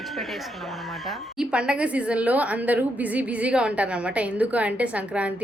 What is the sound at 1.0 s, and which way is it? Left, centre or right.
A woman's voice, centre.